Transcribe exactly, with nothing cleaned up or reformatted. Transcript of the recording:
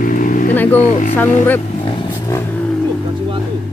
Kena go sangu urip.